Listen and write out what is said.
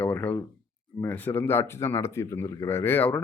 அவர்கள் சிறந்த ஆட்சி தான் நடத்திட்டு இருந்திருக்கிறாரு. அவரோட.